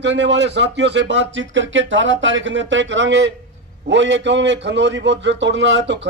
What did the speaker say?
करने वाले साथियों से बातचीत करके 18 तारीख ने तय करांगे। वो ये कहेंगे खनौरी बॉर्डर तोड़ना है तो।